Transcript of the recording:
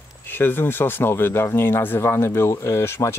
Siedzuń sosnowy, dawniej nazywany był